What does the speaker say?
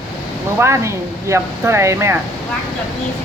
เมื่อวานนี่เหยียบเท่าไหร่แม่ วันเกือบ